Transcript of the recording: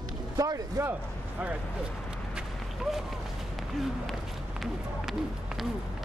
Start it, go. All right, go.